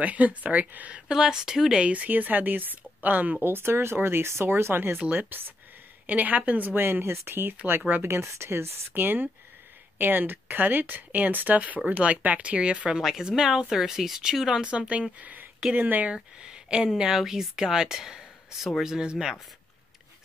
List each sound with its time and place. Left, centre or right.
0.0 s speech: right
1.1 s speech: centre; by 3.3 s right
3.4 s speech: right
6.0 s a woman's voice: right
13.0 s a woman's voice: centre